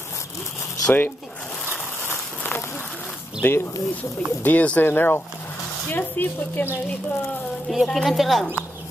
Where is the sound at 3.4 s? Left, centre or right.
Left.